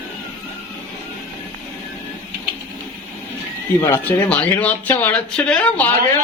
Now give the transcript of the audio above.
কি বাড়াচ্ছে রে, বাঘের বাচ্চা বাড়াচ্ছে রে, বাঘের।